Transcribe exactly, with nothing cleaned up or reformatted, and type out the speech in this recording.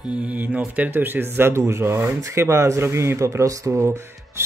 I no wtedy to już jest za dużo, więc chyba zrobimy po prostu.